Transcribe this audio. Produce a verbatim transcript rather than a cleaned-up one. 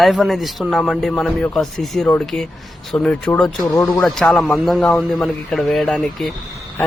Life అనేది ఇస్తున్నామండి మనం ఈ యొక్క సీసీ రోడ్ కి. సో మీరు చూడొచ్చు, రోడ్ కూడా చాలా మందంగా ఉంది మనకి ఇక్కడ వేయడానికి.